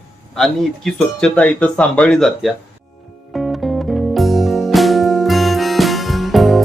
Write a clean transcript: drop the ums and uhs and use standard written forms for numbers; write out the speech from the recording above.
आणि इतकी स्वच्छता इथं सांभाळली जाते.